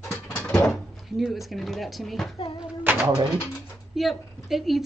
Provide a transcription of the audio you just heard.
I knew it was going to do that to me. Already? Yep, it eats.